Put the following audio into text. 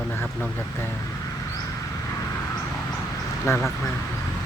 นะครับน้องกระแต น่ารักมาก